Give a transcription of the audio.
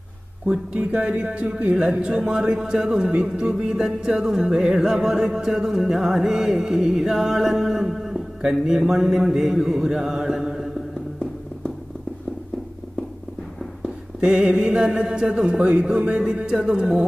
കുറ്റി കരിച്ചു കിളച്ചു മറിച്ചതും വിത്തു വിതച്ചതും വേള പറിച്ചതും ഞാനേ കീഴാളൻ, കന്നിമണ്ണിന്റെ ഊരാളൻ. തേവി നനച്ചതും കൊയ്തു മെതിച്ചതും.